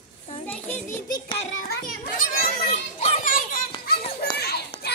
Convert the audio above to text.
देखिए दीदी कर रहा।